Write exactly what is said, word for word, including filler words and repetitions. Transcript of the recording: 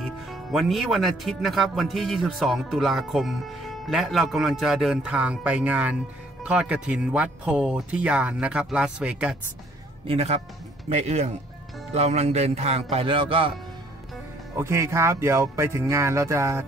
วันนี้วันอาทิตย์นะครับ วันที่ ยี่สิบสอง ตุลาคม และเรากำลังจะเดินทางไปงานทอดกฐินวัดโพธิญาณนะครับลาสเวกัส นี่นะครับแม่เอื้อง เรากำลังเดินทางไปแล้วเราก็ โอเคครับ เดี๋ยวไปถึงงานเราจะ